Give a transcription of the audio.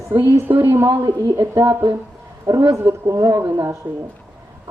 Свої історії мали і етапи розвитку мови нашої.